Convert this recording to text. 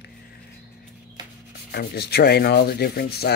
I'm just trying all the different